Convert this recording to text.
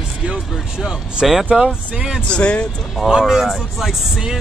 Galesburg show. Santa? Santa. Santa. My man looks like Santa.